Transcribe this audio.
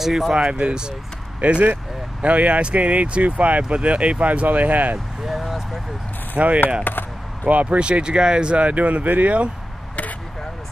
8.25 is it? Yeah. Hell yeah, I skate 8.25, but the 8.5 is all they had. Yeah, no, that's perfect. Hell yeah. Well, I appreciate you guys doing the video. Thank you for having us.